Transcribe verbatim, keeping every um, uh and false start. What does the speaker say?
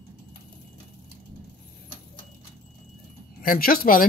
And just about